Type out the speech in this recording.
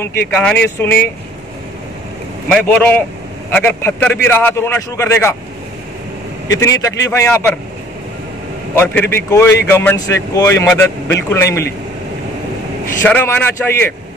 उनकी कहानी सुनी, मैं बोल रहा हूँ अगर पत्थर भी रहा तो रोना शुरू कर देगा, इतनी तकलीफ है यहाँ पर, और फिर भी कोई गवर्नमेंट से कोई मदद बिल्कुल नहीं मिली। शर्म आना चाहिए।